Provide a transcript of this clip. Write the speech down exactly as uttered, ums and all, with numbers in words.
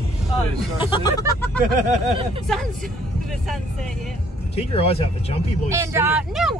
Oh. Sunset. The sunset, yeah. Keep your eyes out for jumpy boys. And uh, now.